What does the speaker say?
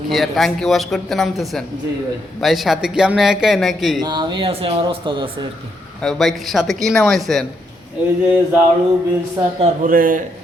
কি টাঙ্কি ওয়াশ করতে নামতেছেন? জি ভাই। ভাই, সাথে কি আপনি একাই নাকি? না, আমি আছি, আমার ওস্তাদ আছে আর কি। ভাই, সাথে কি নামাইছেন? এই যে ঝাড়ু, বেলসা, তারপরে।